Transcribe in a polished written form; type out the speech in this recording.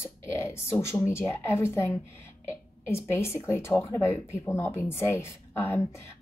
Social media, everything is basically talking about people not being safe.